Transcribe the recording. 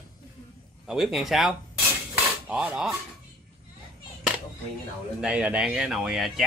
Đầu bếp ngàn sao? Đó đó. Đây là đang cái nồi cháo.